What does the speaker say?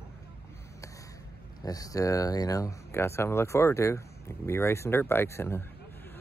Just, you know, got something to look forward to. You can be racing dirt bikes in a